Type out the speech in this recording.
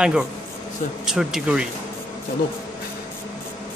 Angle 是 2 degree 角度。